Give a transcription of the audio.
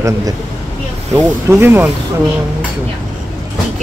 그런데 요거 두 개만 사줘.